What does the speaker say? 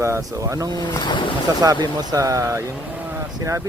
So anong masasabi mo sa yung mga sinabi?